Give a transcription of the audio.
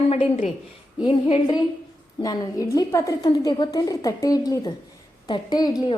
ಮಾಡೀನಿ ರೀ. ಏನು ಹೇಳ್ರಿ, ನಾನು ಇಡ್ಲಿ ಪಾತ್ರೆ ತಂದಿದ್ದೆ ಗೊತ್ತೇನು ರೀ, ತಟ್ಟೆ ಇಡ್ಲಿದು. ತಟ್ಟೆ ಇಡ್ಲಿ.